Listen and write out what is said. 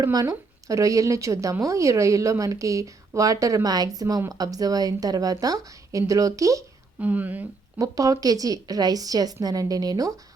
ఇప్పుడు మనం రొయ్యల్ని చూద్దాము. ఈ రొయ్యల్లో మనకి water maximum observe అయిన తర్వాత ఇందులోకి 3/4 కేజీ రైస్ చేస్తున్నానండి నేను.